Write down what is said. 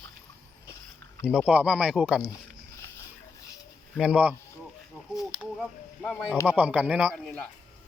นี่บ่พ่อมาใหม่คู่กัน แม่นบ่ คู่ครับมาใหม่ เอามาพร้อมกันเนี่ยเนาะ กันนี่ล่ะ